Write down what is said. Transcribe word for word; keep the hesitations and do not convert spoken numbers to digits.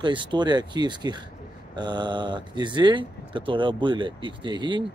История киевских э, князей, которые были, и княгинь.